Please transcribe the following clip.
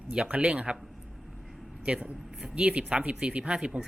เหยียบคันเร่งอะครับ7 20 30 40 50 60